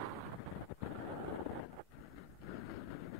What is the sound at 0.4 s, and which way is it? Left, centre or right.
Wind noise, left.